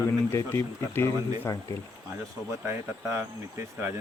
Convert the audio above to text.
विनंती आहे, तीही सांगतील. माझ्यासोबत आहेत आता मितेश राजेंद्र.